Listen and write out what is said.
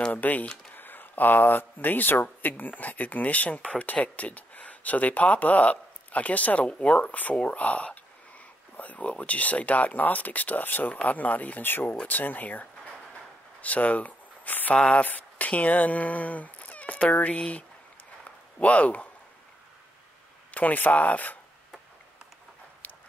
Going to be. These are ignition protected, so they pop up. I guess that'll work for what would you say, diagnostic stuff. So I'm not even sure what's in here. So 5, 10, 30, whoa, 25.